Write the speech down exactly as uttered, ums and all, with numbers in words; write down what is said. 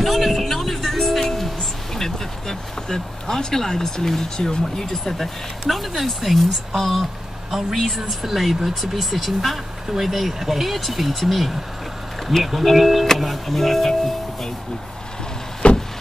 None of, none of those things, you know, the, the, the article I just alluded to and what you just said there, none of those things are, are reasons for Labour to be sitting back the way they appear to be to me. Yeah, well, and that's, and I, I mean, I've had this debate with...